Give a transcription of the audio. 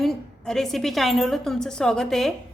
Recipe चॅनलवर तुमचं स्वागत आहे.